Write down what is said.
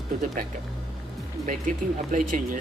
to the backup. By clicking apply changes,